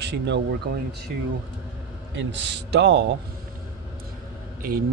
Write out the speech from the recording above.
Actually, no, we're going to install a